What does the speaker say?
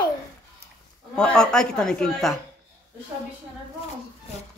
Olha aqui também quem tá. Deixa a bichinha nervosa.